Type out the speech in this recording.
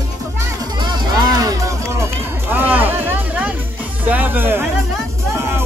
9, up, 7.